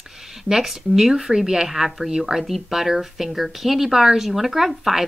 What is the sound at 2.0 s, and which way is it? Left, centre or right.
Speech, centre.